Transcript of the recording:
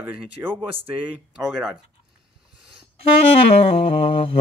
Gente. Eu gostei. Ó o grave.